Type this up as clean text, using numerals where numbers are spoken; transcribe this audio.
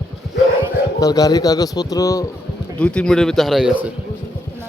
তার গাড়ির কাগজপত্র 2-3 মিনিটের ভিতরে হারাই গেছে।